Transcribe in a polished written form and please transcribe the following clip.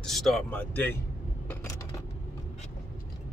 To start my day.